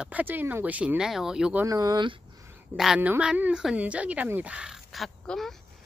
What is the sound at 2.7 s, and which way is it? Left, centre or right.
Speech, right.